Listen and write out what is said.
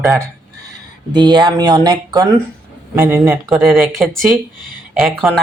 দিয়ে আমি অনেকক্ষণ ম্যারিনেট করে রেখেছি। এখন।